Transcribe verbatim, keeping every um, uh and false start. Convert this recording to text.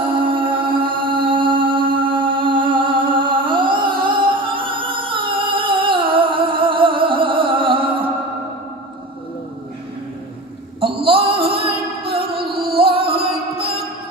الله أكبر الله أكبر.